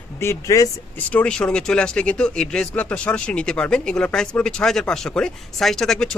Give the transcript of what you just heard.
দি dress story শোরুমে চলে আসলে কিন্তু এই ড্রেসগুলো আপনারা সরাসরি নিতে পারবেন। এগুলোর প্রাইস পড়বে 6500 করে। সাইজটা থাকবে।